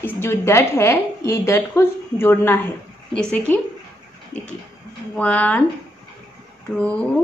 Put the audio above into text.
इस जो डट है ये डट को जोड़ना है। जैसे कि देखिए 1 2।